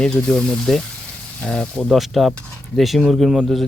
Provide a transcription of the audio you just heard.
যদি ওর মধ্যে 10টা দেশি মুরগির মধ্যে যদি।